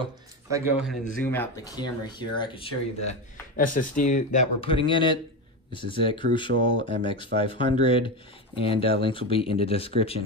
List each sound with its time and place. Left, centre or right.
0.0 s a sound: centre
1.2 s speech: centre
6.5 s speech: right
7.0 s speech: centre